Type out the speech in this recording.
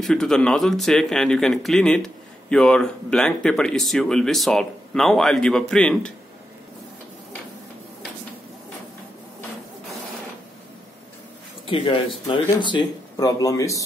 If you do the nozzle check and you can clean it, your blank paper issue will be solved. Now I'll give a print. Okay guys, now you can see problem is